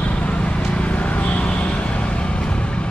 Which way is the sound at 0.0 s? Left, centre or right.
Left.